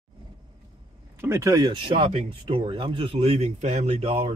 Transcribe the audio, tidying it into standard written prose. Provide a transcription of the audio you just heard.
Let me tell you a shopping story. I'm just leaving Family Dollar.